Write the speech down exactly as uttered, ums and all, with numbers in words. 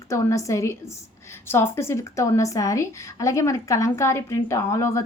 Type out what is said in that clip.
తో ఉన్న శారీ, సాఫ్ట్ సిల్క్తో ఉన్న శారీ. అలాగే మనకి కలంకారీ print all over.